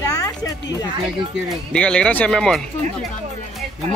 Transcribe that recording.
Gracias, tía. Dígale gracias, mi amor.